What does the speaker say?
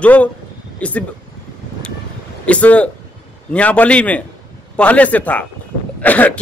जो इस नियमावली में पहले से था।